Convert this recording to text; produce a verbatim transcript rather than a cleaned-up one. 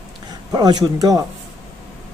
พระอรชุนก็